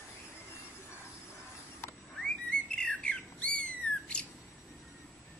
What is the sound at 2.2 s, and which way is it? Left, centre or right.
Bird, centre.